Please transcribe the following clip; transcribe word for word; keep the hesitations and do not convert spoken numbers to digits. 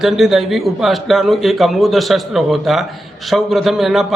ચંડી દૈવી ઉપાસનાનું એક અમોઘ શસ્ત્ર હોતા સૌપ્રથમ એના.